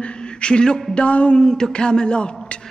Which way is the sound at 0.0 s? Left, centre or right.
Left.